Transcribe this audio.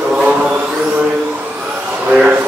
Greenway, Where?